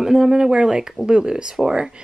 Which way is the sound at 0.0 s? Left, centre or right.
Centre.